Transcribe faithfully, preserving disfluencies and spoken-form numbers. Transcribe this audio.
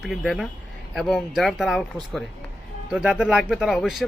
দেয় না এবং যারা তারা আবার খোঁজ করে। তো যাদের লাগবে তারা অবশ্যই।